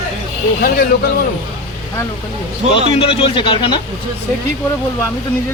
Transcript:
ওখানকার লোকাল মানুষ? হ্যাঁ, লোকালি। কতদিন ধরে চলছে কারখানা? সে কি করে বলবো, আমি তো নিজে।